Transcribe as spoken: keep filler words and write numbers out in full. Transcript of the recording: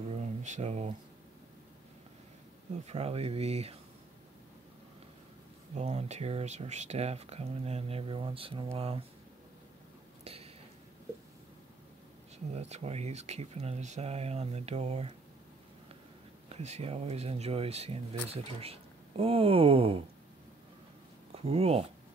Room, so there'll probably be volunteers or staff coming in every once in a while. So that's why he's keeping his eye on the door, 'cause he always enjoys seeing visitors. Oh, cool.